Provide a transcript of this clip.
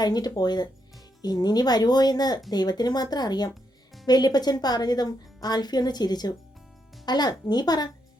കഴിഞ്ഞിട്ട് പോയത്. ഇന്നിനി വരുമോ എന്ന് ദൈവത്തിന് മാത്രം അറിയാം. വല്യപ്പച്ചൻ പറഞ്ഞതും ആൽഫി ഒന്ന് ചിരിച്ചു. അല്ല, നീ പറ.